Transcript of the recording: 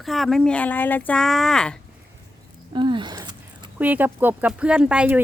ค่ะไม่มีอะไรละจ้า คุยกับกบกับเพื่อนไปอยู่